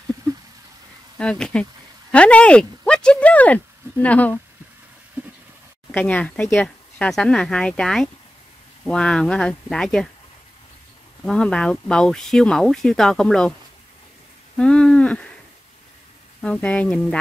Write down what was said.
Ok. Honey, what you doing? No. Cả nhà thấy chưa? So sánh là hai trái. Wow, ngon hơn, đã chưa? Wow, bầu siêu mẫu, siêu to khổng lồ. Ok, nhìn đã.